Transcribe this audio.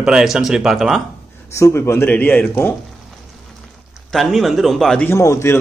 Prepare ஆயிடுச்சான்னு சொல்லி பார்க்கலாம். Soup இப்போ வந்து ரெடி ஆயிருக்கும். தண்ணி வந்து ரொம்ப அதிகமாக ஊற்றி.